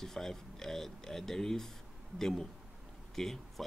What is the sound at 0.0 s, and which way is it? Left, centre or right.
Speech, centre.